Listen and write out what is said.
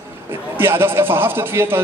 Ja, dass er verhaftet wird,